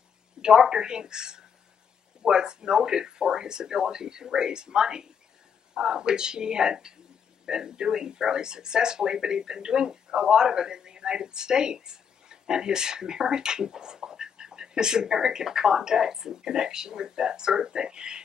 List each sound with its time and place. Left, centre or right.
0.4 s speech: right